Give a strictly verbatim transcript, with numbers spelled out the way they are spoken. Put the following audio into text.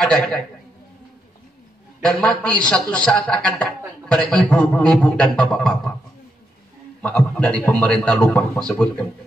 Adanya. Dan mati suatu saat akan datang kepada ibu-ibu dan bapak-bapak. Maaf dari pemerintah lupa sebutkan.